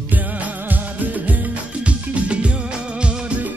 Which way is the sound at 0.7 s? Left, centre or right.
Right.